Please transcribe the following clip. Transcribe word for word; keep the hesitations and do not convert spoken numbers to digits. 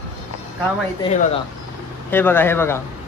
का माहिती आहे? हे बघा, हे बघा, हे बघा.